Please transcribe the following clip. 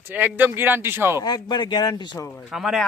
একদম গ্যারান্টি সহ। একবারে গ্যারান্টি সহ ভাই। খামারে।